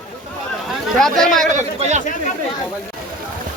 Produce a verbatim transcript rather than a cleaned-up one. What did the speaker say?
माझ्याकडे.